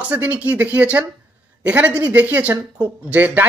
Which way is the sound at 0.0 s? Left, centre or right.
Centre.